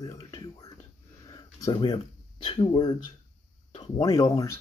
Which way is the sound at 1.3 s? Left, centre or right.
Centre.